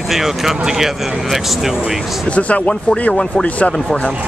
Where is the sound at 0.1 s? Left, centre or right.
Centre.